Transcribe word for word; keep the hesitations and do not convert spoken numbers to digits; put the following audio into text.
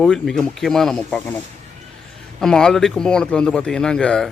கோவில் மிக முக்கியமாக நம்ம பார்க்கணும். நம்ம ஆல்ரெடி கும்பகோணத்தில் வந்து பார்த்திங்கன்னா இங்கே.